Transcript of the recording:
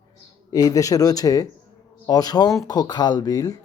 এই দেশে রয়েছে অসংখ্য খাল বিল।